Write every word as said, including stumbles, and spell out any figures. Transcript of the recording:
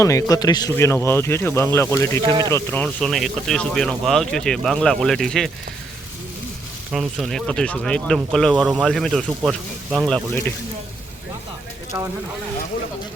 ને એકત્રીસ રૂપિયાનો ભાવ થયો છે. બાંગ્લા ક્વોલિટી છે મિત્રો. ત્રણસો ને એકત્રીસ રૂપિયાનો ભાવ થયો છે. બાંગ્લા ક્વોલિટી છે, ત્રણસો ને એકત્રીસ રૂપિયા. એકદમ કલરવાળો માલ છે મિત્રો, સુપર બાંગ્લા ક્વોલિટી.